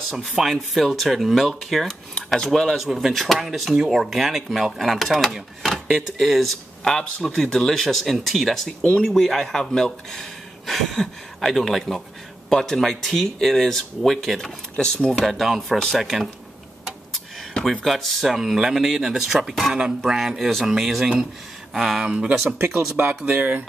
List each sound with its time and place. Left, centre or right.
0.4 s speech: centre
2.8 s speech: centre
14.8 s speech: centre
15.2 s speech: centre
17.8 s speech: centre
20.3 s speech: centre
22.0 s speech: right
22.3 s speech: right
22.9 s speech: right